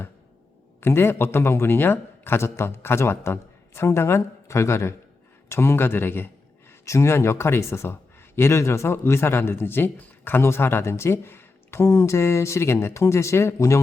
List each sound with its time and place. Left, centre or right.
0.8 s a man's voice: left
6.8 s a man's voice: left